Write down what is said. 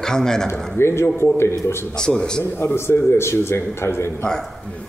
考えなくなる。現状肯定にどうしてもなる。そうです。あるせいで修繕改善になる。はい。